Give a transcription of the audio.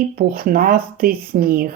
Пухнастий сніг.